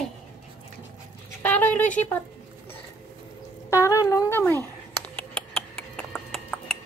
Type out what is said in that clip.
Taroy loy sipat. Taroy long gamay.